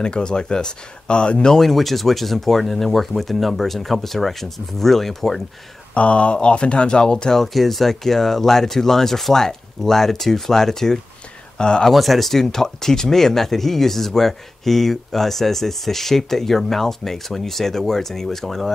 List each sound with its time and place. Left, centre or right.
0.0 s speech: left
1.5 s speech: centre
5.9 s speech: left
7.4 s speech: centre
11.9 s speech: centre